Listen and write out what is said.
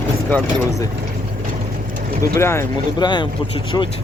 Ось так, друзі. Удобряємо, удобряємо по чуть-чуть.